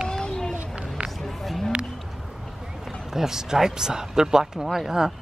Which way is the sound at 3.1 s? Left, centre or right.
Centre.